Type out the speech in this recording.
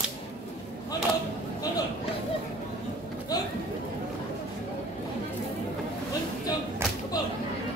Hadap kanan. Gerak. Lencang depan.